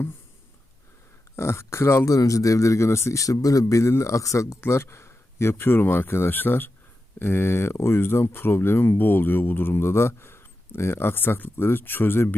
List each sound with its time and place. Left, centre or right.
1.4 s speech: left
2.0 s a man's voice: left
4.6 s speech: left